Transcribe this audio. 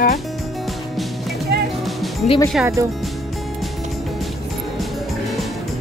Ha? Hindi masyado.